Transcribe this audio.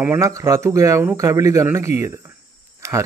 පමණක් රතු ගෑවුණු කැබලි ගණන කීයද? හරි.